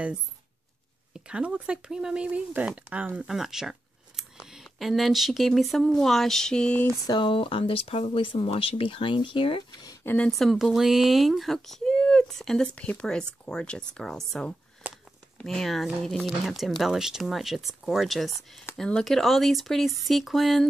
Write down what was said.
It kind of looks like Prima maybe, but I'm not sure. And then she gave me some washi, so there's probably some washi behind here. And then some bling. How cute! And this paper is gorgeous, girl. So, man, you didn't even have to embellish too much. It's gorgeous. And look at all these pretty sequins.